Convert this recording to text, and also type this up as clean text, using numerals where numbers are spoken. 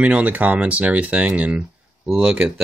Let me know in the comments and everything, and look at